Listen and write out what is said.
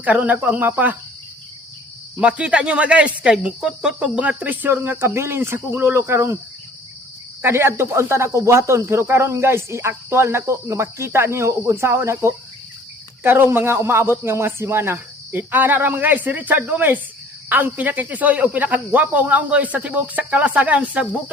Karon nako ang mapa. Makita niyo mga guys kay mukutkot kog mga treasure nga kabilin sa kong lolo karon. Kadi adto pa unta nako buhaton, pero karon guys i-actual nako nga makita niyo ug unsaon nako karong mga umaabot nga mga semana. Inana ra mga guys si Richard Gomez, ang pinakitisoy o pinakagwapo nga unggoy sa tibok sa kalasagan sa.